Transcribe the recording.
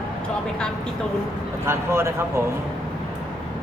ชอบไหมครับพี่ตูน ประทานโทษนะครับผม